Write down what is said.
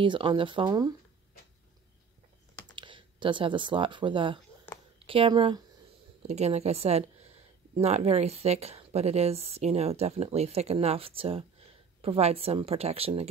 On the phone. Does have the slot for the camera. Again, like I said, not very thick, but it is, you know, definitely thick enough to provide some protection.